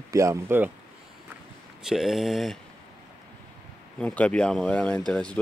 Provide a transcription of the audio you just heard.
Sappiamo, però, cioè, non capiamo veramente la situazione.